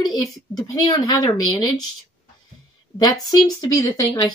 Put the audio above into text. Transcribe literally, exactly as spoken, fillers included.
If depending on how they're managed, that seems to be the thing I